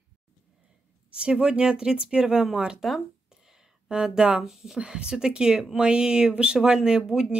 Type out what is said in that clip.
Сегодня 31 марта. Да, все-таки мои вышивальные будни.